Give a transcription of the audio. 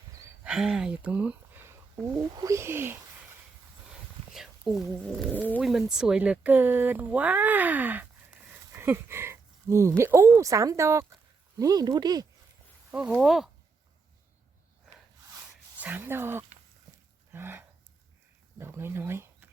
ห้าอยู่ตรงนู้น อุ้ย อุ้ยมันสวยเหลือเกินว้า นี่นี่โอ้สามดอก นี่ดูดิ โอ้โห สามดอก ดอกน้อยๆ